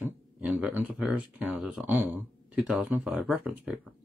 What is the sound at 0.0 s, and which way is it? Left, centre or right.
Speech, centre.